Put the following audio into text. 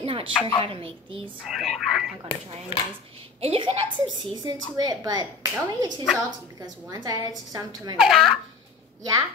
Not sure how to make these, but I'm going to try anyways. And you can add some seasoning to it, but don't make it too salty because once I added some to my ramen, yeah?